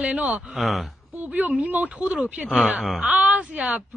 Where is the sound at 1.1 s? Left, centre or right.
Right.